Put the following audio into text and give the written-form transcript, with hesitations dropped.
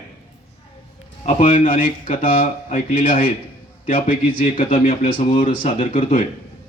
आपण अनेक कथा ऐकलेल्या आहेत, त्यापैकीच एक कथा मी आपल्यासमोर सादर करतोय.